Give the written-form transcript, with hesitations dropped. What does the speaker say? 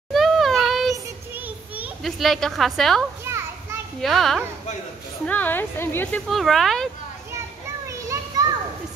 Nice! The tree, see? Just like a castle? Yeah, it's like Yeah. It's nice and beautiful, right? Yeah, Bluey, let's go.